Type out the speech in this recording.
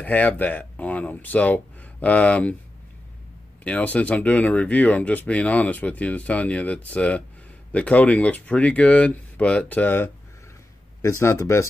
Have that on them. So, you know, since I'm doing a review, I'm just being honest with you and telling you that the coating looks pretty good, but it's not the best.